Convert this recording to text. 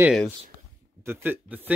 Is the thing.